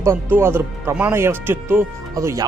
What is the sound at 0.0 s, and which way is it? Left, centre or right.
Speech, centre.